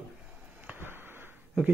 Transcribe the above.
Okay.